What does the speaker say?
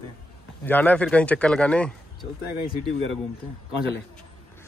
जाना है फिर कहीं चक्कर लगाने? चलते हैं कहीं सिटी वगैरह घूमते हैं। कहाँ चले?